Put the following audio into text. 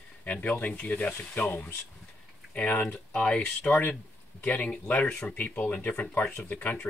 and building geodesic domes. And I started getting letters from people in different parts of the country.